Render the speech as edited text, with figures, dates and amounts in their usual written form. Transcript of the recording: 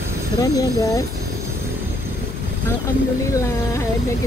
Keren ya guys. Alhamdulillah akhirnya.